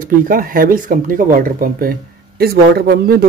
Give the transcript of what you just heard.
HP का Havells company का water pump है। इस वाटर पंप में दो